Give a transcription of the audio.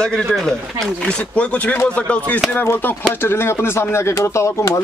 Retail है, किसी कोई कुछ भी बोल सकता है उसकी, इसलिए मैं बोलता हूँ फर्स्ट डीलिंग अपने सामने आके करो तो आपको।